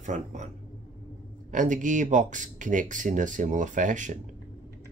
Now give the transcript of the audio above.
Front one. And the gearbox connects in a similar fashion.